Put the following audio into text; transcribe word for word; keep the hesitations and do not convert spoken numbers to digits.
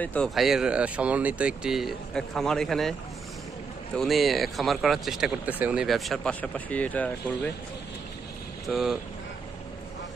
তো ভাইয়ের সমন্বিত একটি খামার এখানে। তো উনি খামার করার চেষ্টা করতেছে, উনি ব্যবসার পাশাপাশি এটা করবে। তো।